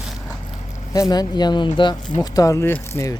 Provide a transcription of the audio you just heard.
Hemen yanında muhtarlığı mevcut.